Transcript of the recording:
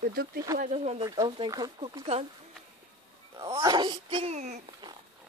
Duck dich mal, dass man das auf deinen Kopf gucken kann. Oh, stinkt.